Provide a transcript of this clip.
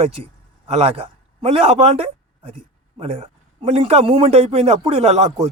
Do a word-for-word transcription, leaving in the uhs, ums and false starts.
Clutch అలాగా. మళ్ళీ ఆపాలంటే అది మళ్ళీ మళ్ళీ ఇంకా మూమెంట్ అయిపోయింది, అప్పుడు ఇలా లాక్కోవచ్చు.